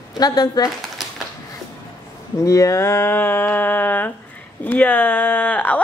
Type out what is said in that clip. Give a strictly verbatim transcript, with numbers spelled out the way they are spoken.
Nathan say. Yeah. Yeah.